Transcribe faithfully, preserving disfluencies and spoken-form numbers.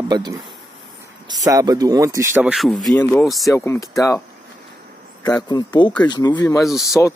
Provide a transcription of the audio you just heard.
Sábado, sábado, ontem estava chovendo, olha o céu como que tá, ó. Tá com poucas nuvens, mas o sol